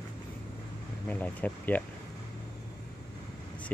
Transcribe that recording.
ไม่หลายแคบเปีย